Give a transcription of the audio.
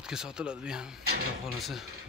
Sotiladi bu ham, xudo xohlasa.